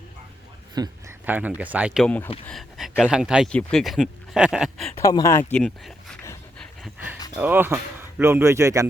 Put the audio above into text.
ทางนั้นก็สายจมครับ กำลังถ่ายคลิปคือกัน ทำมาหากิน โอ้ ร่วมด้วยช่วยกัน